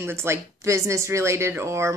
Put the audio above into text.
That's like business related or